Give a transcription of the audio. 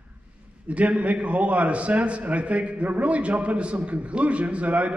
It didn't make a whole lot of sense, and I think they're really jumping to some conclusions that I